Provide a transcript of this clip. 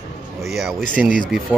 Oh yeah, we've seen these before.